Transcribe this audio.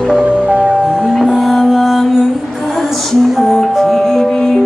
今は昔の君。